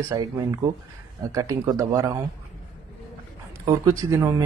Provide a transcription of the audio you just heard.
Side में इनको cutting को दबा रहा हूँ और कुछ ही दिनों में।